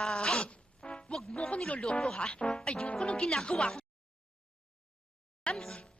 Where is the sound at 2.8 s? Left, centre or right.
Left.